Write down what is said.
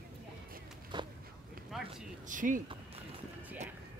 Not cheat. Cheat. Yeah.